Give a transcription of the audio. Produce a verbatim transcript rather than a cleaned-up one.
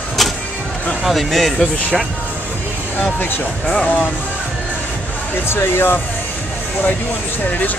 How they made it. Does it shut? I don't think so. Oh. Um, it's a, uh, what I do understand, it is a